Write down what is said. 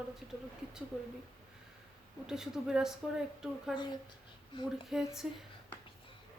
ছিটানো কিচ্ছু করিনি। উঠে শুধু বিরাজ করে একটুখানি মুড়ি খেয়েছি।